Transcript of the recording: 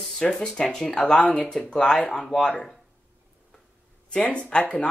Surface tension, allowing it to glide on water. Since I could not